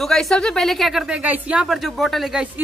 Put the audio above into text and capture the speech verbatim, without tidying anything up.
तो गाइस सबसे पहले क्या करते हैं गाइस, यहाँ पर जो बोतल है गाइस।